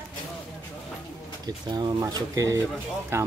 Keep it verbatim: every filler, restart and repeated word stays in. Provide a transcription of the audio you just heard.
Kita memasuki.